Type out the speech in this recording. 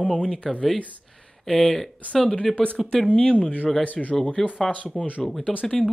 Uma única vez. Sandro, depois que eu termino de jogar esse jogo, o que eu faço com o jogo? Então você tem